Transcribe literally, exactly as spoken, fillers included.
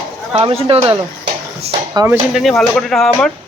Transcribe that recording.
হাওয়া মেশিনটা কোথায় গেলো? হাওয়া মেশিনটা নিয়ে ভালো করে একটা হাওয়া মার।